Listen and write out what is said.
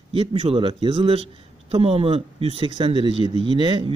70 olarak yazılır. Tamamı 180 dereceydi yine.